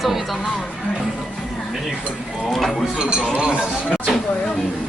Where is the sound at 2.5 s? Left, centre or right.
Centre.